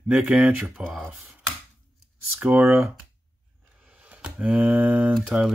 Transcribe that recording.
Nick Antropov. Skora. And Tyler